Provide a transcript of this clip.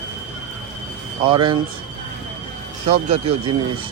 Orange, সব জাতীয় জিনিস।